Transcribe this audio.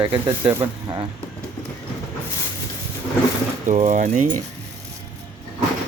ก็จะเจอปัญหา ตัวนี้